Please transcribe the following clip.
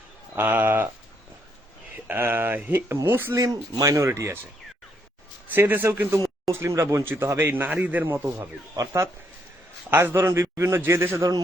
মুসলিম minority আছে, সে দেশেও কিন্তু মুসলিমরা বঞ্চিত হবে এই নারীদের মতো ভাবে। অর্থাৎ আজ ধরুন বিভিন্ন যে দেশে ধরুন।